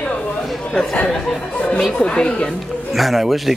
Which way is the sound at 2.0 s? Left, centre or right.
Centre.